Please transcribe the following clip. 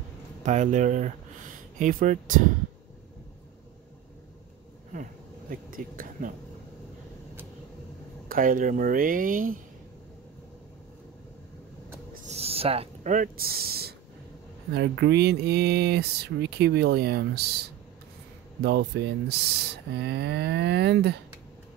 Tyler Eifert. Like tick, no. Kyler Murray. Zach Ertz. And our green is Ricky Williams. Dolphins. And